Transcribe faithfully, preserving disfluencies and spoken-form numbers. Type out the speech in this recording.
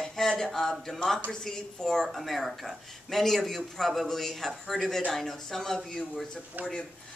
Head of Democracy for America. Many of you probably have heard of it. I know some of you were supportive.